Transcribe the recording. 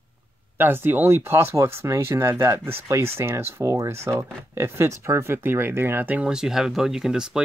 That's the only possible explanation that that display stand is for. So it fits perfectly right there. And I think once you have it built, you can display